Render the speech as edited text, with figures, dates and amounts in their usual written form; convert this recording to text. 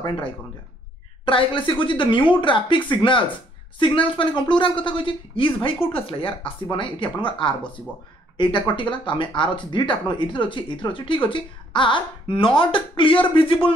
ପାଇଁ ଟ୍ରାଏ କରନ୍ତୁ ୟାର। ଟ୍ରାଏ କଲେ ସେ କହୁଛି the new traffic signals। Signals ମାନେ କ'ଣ? ପ୍ଲୁରାଲ କଥା କହିଛି। ଇଜ୍ ଭାଇ କୋଉଠୁ ଆସିଲା ୟାର? ଆସିବ ନାହିଁ। ଏଠି ଆପଣଙ୍କର ଆର୍ ବସିବ। ଏଇଟା କଟିଗଲା। ତ ଆମେ ଆର୍ ଅଛି ଦୁଇଟା, ଆପଣଙ୍କ ଏଇଥିରେ ଅଛି, ଏଇଥିରେ ଅଛି, ଠିକ୍ ଅଛି। Are not clear visible.